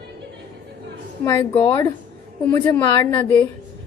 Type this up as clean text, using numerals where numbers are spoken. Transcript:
My God, वो मुझे मार ना दे।